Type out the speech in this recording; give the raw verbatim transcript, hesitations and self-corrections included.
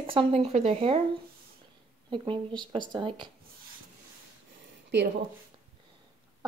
Something for their hair. Like maybe you're supposed to like, beautiful.